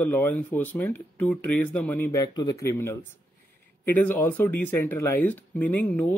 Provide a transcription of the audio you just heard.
Law enforcement to trace the money back to the criminals. It is also decentralized, meaning no